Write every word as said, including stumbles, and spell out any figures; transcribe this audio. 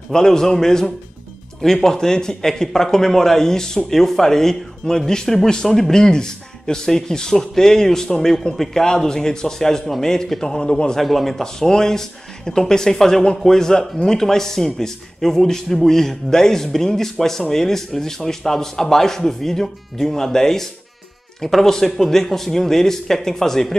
Valeuzão mesmo. E o importante é que para comemorar isso eu farei uma distribuição de brindes. Eu sei que sorteios estão meio complicados em redes sociais ultimamente, porque estão rolando algumas regulamentações. Então pensei em fazer alguma coisa muito mais simples. Eu vou distribuir dez brindes. Quais são eles? Eles estão listados abaixo do vídeo, de um a dez. E para você poder conseguir um deles, o que é que tem que fazer?